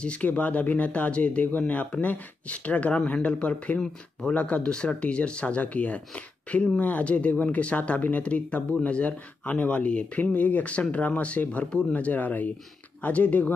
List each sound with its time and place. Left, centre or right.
0.0 s speech: centre